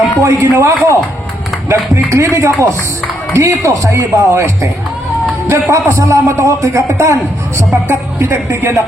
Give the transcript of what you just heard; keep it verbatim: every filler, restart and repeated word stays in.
Yan po ay ginawa ko. Nag-pre-clinic ako dito sa Iba Oeste. Nagpapasalamat ako kay Kapitan sapagkat pinagbigyan.